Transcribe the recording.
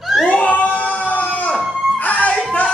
うわー、開いた。